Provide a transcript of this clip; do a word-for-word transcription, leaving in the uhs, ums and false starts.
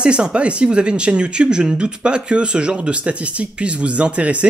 Sympa, et si vous avez une chaîne YouTube, je ne doute pas que ce genre de statistiques puisse vous intéresser.